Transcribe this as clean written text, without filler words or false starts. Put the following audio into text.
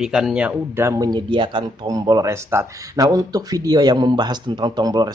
Pabrikannya udah menyediakan tombol restart. Nah, untuk video yang membahas tentang tombol